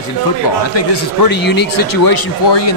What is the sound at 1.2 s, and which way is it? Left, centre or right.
Speech, left.